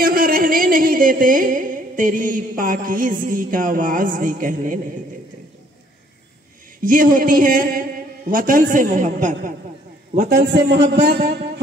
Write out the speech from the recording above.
यहाँ रहने नहीं देते, तेरी पाकीज़गी का वाज भी कहने नहीं देते। ये होती है वतन से मोहब्बत। वतन से मोहब्बत।